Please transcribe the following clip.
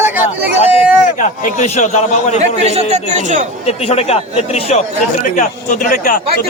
3100, যারা বাবা 3300 টাকা, 3300, 33 টাকা, 14 টাকা।